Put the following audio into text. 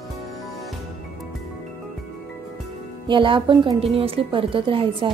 याला आपण कंटिन्युअसली परतत राहायचं.